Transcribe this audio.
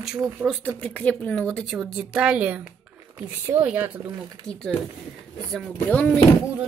Ничего, просто прикреплены вот эти вот детали. И все, я-то думал, какие-то замудренные будут.